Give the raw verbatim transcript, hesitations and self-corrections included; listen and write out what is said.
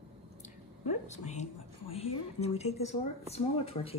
Whoops, my hand went away here. And then we take this smaller tortilla.